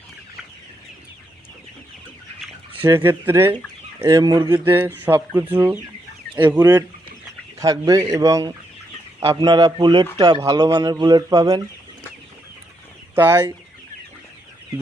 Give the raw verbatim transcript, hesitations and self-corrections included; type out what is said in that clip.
সেক্ষেত্রে এই মুরগিতে সব কিছু একুরেট থাকবে এবং আপনারা পুলেটটা ভালো মানের পুলেট পাবেন। তাই।